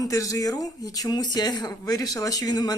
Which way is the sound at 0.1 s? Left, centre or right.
Left.